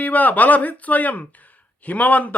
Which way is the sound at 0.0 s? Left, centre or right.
Left.